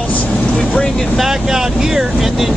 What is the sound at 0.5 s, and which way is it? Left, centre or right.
Vehicle, centre.